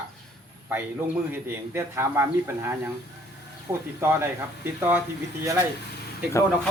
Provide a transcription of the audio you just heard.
ไปลงมือเฮ็ดเองแต่ถามว่ามีปัญหาหยัง โทรติดต่อได้ครับ ติดต่อที่วิทยาลัยเทคโนโลยีนคร